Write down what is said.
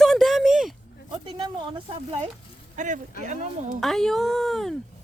Ang dami. O, tingnan mo, oh, nasablay. Are, ano mo? Oh. Ayun.